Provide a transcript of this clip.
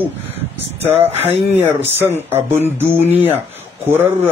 Ta hanyar son abin duniya ku.